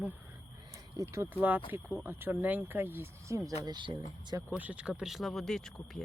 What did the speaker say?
І тут лапіку, а чорненька їсть. Всім залишили. Ця кошечка прийшла, водичку п'є.